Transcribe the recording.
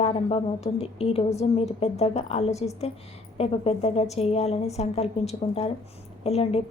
ప్రారంభమవుతుంది. ఈరోజు మీరు పెద్దగా ఆలోచిస్తే రేపు పెద్దగా చేయాలని సంకల్పించుకుంటారు. ఎల్లుండి.